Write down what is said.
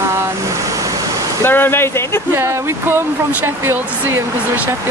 And they're amazing. Yeah, we've come from Sheffield to see them because they're a Sheffield.